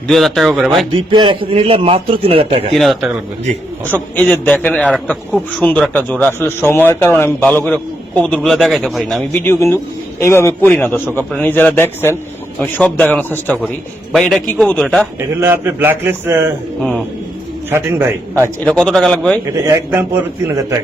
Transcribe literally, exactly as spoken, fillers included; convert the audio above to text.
দুই হাজার টাকা করে ভাই। দুই পেয়ার একসাথে নিলে মাত্র তিন হাজার টাকা। তিন হাজার টাকা লাগবে। জি। দর্শক, এই যে দেখেন আর একটা খুব সুন্দর একটা জোড়া। আসলে সময়ের কারণে আমি ভালো করে কবুতরগুলো দেখাইতে পারি না, আমি ভিডিও কিন্তু এইভাবে করি না। দর্শক, আপনারা নিজেরা দেখছেন, আমি সব দেখানোর চেষ্টা করি। ভাই, এটা কি কবুতর এটা? এটা হলো আপনি ব্ল্যাকলেস হুম শার্টিন ভাই। আচ্ছা, এটা কত টাকা লাগবে ভাই? এটা একদম পড়বে তিন হাজার টাকা।